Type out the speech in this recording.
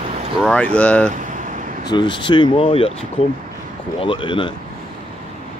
Right there. So there's two more yet to come. Quality, innit?